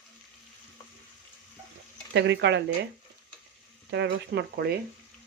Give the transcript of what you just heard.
ತೊಗರಿಕಾಳಲ್ಲಿ ಚೆನ್ನಾಗಿ ರೋಸ್ಟ್ ಮಾಡ್ಕೊಳ್ಳಿ.